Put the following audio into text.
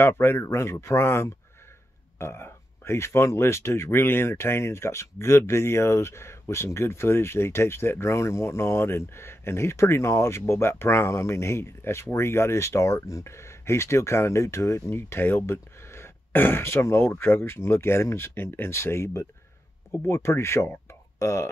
Operator that runs with Prime. He's fun to listen to. He's really entertaining. He's got some good videos with some good footage that he takes that drone and whatnot. And he's pretty knowledgeable about Prime. I mean, that's where he got his start, and he's still kind of new to it, and you can tell, but some of the older truckers can look at him and see. But, oh boy, pretty sharp.